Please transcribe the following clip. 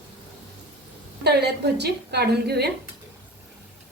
तळल्यात भजी काढून घेऊया.